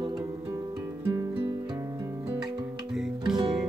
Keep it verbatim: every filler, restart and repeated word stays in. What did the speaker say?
Te quiero.